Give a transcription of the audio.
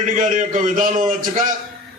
రెడ్డి గారి యొక్క విధానం నచ్చక.